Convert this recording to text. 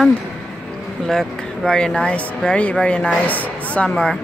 Look, very nice, very, very nice summer.